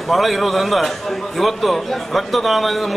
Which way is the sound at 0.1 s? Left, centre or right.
Centre.